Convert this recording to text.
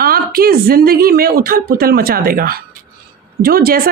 आपकी ज़िंदगी में उथल पुथल मचा देगा। जो जैसा।